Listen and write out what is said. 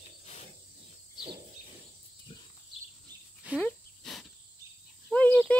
What do you think?